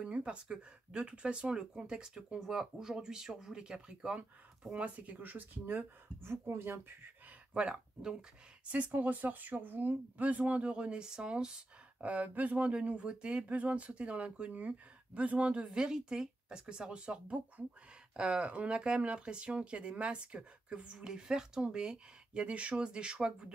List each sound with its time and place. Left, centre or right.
0.0 s speech: centre; by 6.9 s right
7.5 s speech: centre
8.7 s speech: right